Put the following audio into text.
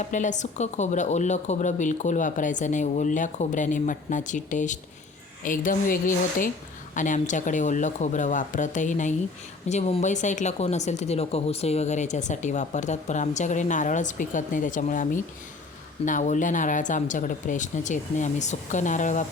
आपल्याला सुक्कं खोबरं, ओलं खोबरं बिलकुल वापरायचं नाही. ओल्या खोबऱ्याने मटणाची टेस्ट एकदम वेगळी होते आणि आमच्याकडे ओलं खोबरं वापरतही नाही. म्हणजे मुंबई साईडला कोण असेल तिथे लोकं हुसळी वगैरे याच्यासाठी वापरतात, पण आमच्याकडे नारळच पिकत नाही, त्याच्यामुळे आम्ही ओल्या नारळाचा आमच्याकडे प्रश्नच येत नाही. आम्ही सुक्कं नारळ.